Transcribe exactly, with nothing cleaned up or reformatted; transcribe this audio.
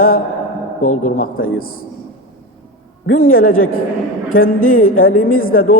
Doldurmaktayız. Gün gelecek kendi elimizle.